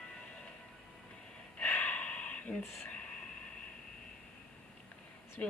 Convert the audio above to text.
Więc.